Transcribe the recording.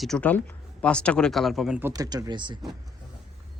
Total 5টা করে colour পাবেন প্রত্যেকটা ড্রেসে।